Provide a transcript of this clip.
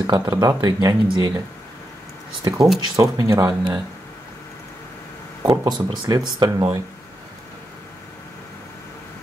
Индикатор даты и дня недели. Стекло часов минеральное. Корпус и браслет стальной.